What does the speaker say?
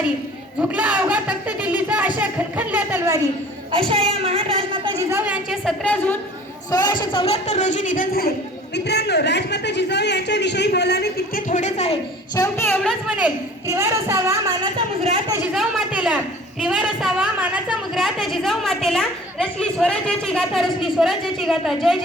झुकला अवघा तख्त दिल्लीचा, अशा खणखणल्या तलवारी. अशा या महान राजमाता जिजाऊ यांचे 17 जून 1674 रोजी निधन झाले. मित्रांनो, राजमाता जिजाऊ यांच्याविषयी बोलावे तितके थोडेच आहे. शेवटी एवढंच म्हणेल, त्रिवार असावा मानाचा मुजरा त्या जिजाऊ मातेला, त्रिवार असावा मानाचा मुजरा त्या जिजाऊ मातेला, रचली स्वराज्याची गाथा, रचली स्वराज्याची गाथा. जय.